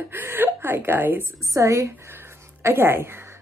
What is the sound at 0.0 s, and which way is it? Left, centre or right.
Speech, right.